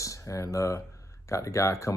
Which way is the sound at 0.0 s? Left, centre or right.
Left.